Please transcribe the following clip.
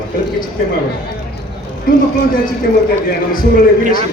ಮಕ್ಕಳ ಬಗ್ಗೆ ಚಿಂತೆ ಮಾಡಬೇಡ. ಮಕ್ಕಳು ಮಕ್ಕಳು ಅಂತ ಯಾಕೆ ಚಿಂತೆ ಮಾಡ್ತಾ ಇದೆಯಾ? ನಮ್ಮ ಸೂರಳೆ ವೀರೇಶ್.